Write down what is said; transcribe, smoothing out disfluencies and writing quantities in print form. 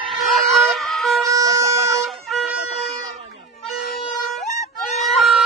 Watch out, watch out.